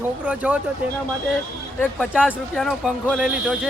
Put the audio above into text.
છોકરો છો તો તેના માટે એક 50 રૂપિયાનો પંખો લઈ લીધો છે.